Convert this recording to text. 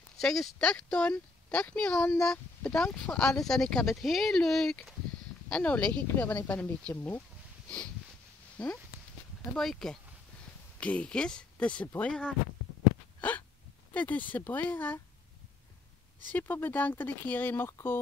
Zeg eens dag Ton, dag Miranda, bedankt voor alles en ik heb het heel leuk. En nou lig ik weer, want ik ben een beetje moe. Hm? Hè, Boyke? Kijk eens, dat is de Boira. Huh? Dat is de Boira. Super bedankt dat ik hierheen mocht komen.